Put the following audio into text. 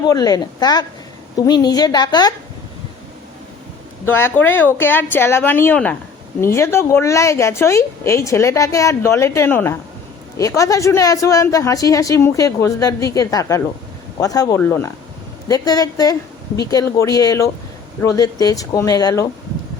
বললেন, থাক, তুমি নিজে ডাকাত, দয়া করে ওকে আর চেলা বানিও না। নিজে তো গোল্লায় গেছই, এই ছেলেটাকে আর দলে টেনো না। এ কথা শুনে যশবন্ত হাসি হাসি মুখে ঘোষদার দিকে তাকালো, কথা বলল না। দেখতে দেখতে বিকেল গড়িয়ে এলো, রোদের তেজ কমে গেল।